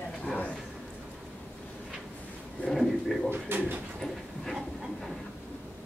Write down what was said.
Yeah, I need to be able to see it.